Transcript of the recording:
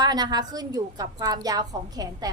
นะคะขึ้นอยู่กับความยาวของแขนแต่